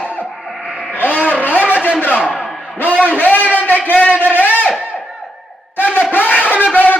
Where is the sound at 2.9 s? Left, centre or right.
Right.